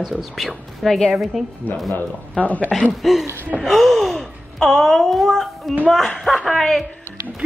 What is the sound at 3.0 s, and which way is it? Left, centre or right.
Speech, centre.